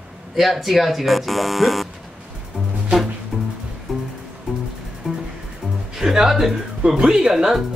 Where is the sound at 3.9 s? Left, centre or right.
Centre.